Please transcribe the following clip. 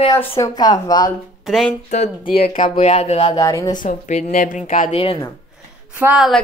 É o seu cavalo, treino todo dia com a boiada lá da Arena São Pedro, não é brincadeira não. Fala.